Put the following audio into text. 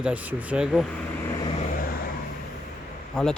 Widać przy brzegu. Ale